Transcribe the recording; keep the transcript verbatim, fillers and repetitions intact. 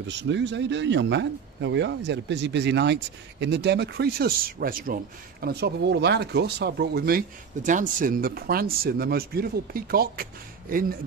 Of a snooze. How you doing, young man? There we are. He's had a busy, busy night in the Democritus restaurant. And on top of all of that, of course, I brought with me the dancing, the prancing, the most beautiful peacock in